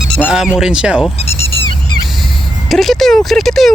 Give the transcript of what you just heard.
Maamo rin siya, oh. Kirikitiw, kirikitiw.